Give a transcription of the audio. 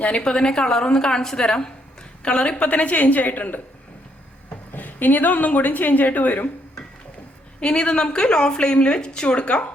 ഞാനിപ്പോൾ തന്നെ കളറൊന്ന് കാണിച്ചു തരാം. കളർ ഇപ്പം തന്നെ ചേഞ്ച് ആയിട്ടുണ്ട്. ഇനി ഇതൊന്നും കൂടി ചേഞ്ച് ആയിട്ട് വരും. ഇനി ഇത് നമുക്ക് ലോ ഫ്ലെയിമിൽ വെച്ച് കൊടുക്കാം.